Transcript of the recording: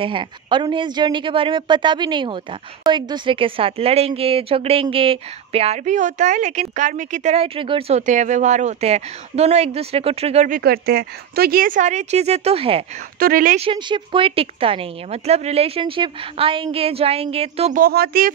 हैं और उन्हें इस जर्नी के बारे में पता भी नहीं होता। तो एक दूसरे के साथ लड़ेंगे, झगड़ेंगे, प्यार भी होता है लेकिन कार्मिक की तरह ट्रिगर्स होते हैं, व्यवहार होते हैं, दोनों एक दूसरे को ट्रिगर भी करते हैं। तो ये सारी चीज़ें तो है। तो रिलेशनशिप कोई टिकता नहीं है, मतलब रिलेशनशिप आएंगे जाएंगे, तो बहुत ही।